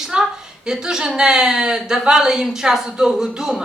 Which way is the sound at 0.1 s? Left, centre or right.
Centre.